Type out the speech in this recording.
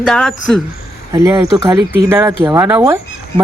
દાડા જ છે. અલ્યા, એ તો ખાલી 30 દાડા કહેવાના હોય.